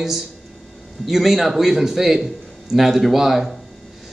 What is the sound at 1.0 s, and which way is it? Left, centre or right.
A man's voice, centre.